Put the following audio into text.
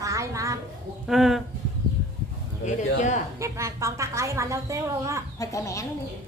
Lại mà. Vậy được chưa? Con cắt lại mà đâu tiêu luôn á. Thôi kệ mẹ nó đi.